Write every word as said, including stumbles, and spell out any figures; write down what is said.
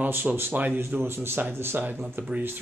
Also slide these doors from side to side and let the breeze through.